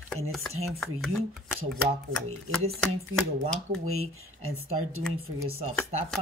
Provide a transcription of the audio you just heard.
And it's time for you to walk away. It is time for you to walk away and start doing for yourself. Stop.